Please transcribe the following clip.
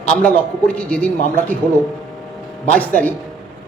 আমরা লক্ষ্য করেছি যেদিন মামলাটি হলো 22 তারিখ,